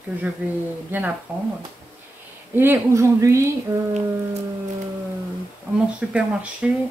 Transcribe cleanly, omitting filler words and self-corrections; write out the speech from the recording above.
Que je vais bien apprendre. Et aujourd'hui, à mon supermarché,